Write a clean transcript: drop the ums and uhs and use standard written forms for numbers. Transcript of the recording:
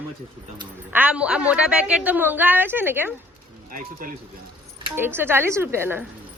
છે છૂટામાં. આ મોટા પેકેટ તો મોંઘા આવે છે ને, કેમ? આ 140 રૂપિયા. 140 રૂપિયાના.